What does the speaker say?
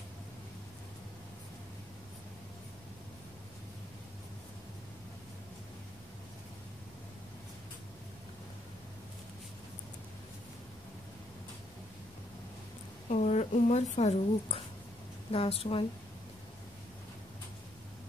और Umar Farooq, last one.